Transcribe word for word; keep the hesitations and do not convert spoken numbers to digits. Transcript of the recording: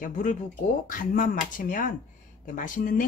물을 붓고 간만 맞추면 맛있는.